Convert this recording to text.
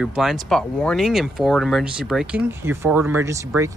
Your blind spot warning and forward emergency braking. Your forward emergency braking.